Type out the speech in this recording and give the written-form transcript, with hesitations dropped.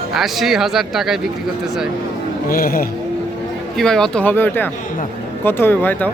80,000 টাকায় বিক্রি করতে চাই। কি ভাই, অত হবে ওইটা? না। কত হবে ভাই তাও?